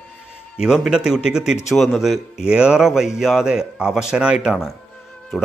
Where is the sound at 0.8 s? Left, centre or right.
Centre.